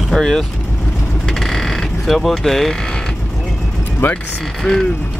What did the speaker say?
There he is. Sailboat Dave. Make some food.